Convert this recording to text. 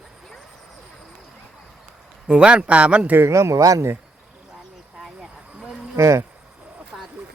หมู่บ้านป่ามันถึงเนาะหมู่บ้านนี่ วันนี้ขายอ่ะมึง เออ ปลาถูก